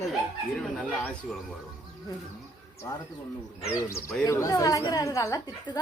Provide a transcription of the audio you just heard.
இறைவன் நல்ல ஆசி வழங்குவார். வாரத்துக்கு ஒன்று. இந்த பைரவர் வழங்குறாரு, நல்லா திட்டுதான்.